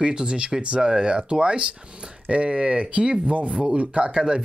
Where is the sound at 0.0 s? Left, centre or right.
Right.